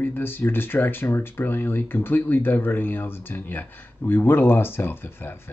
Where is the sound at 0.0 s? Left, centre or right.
Left.